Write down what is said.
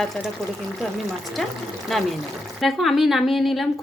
নাড়াচাড়া করে কিন্তু আমি মাছটা নামিয়ে নেব। দেখো আমি নামিয়ে নিলাম।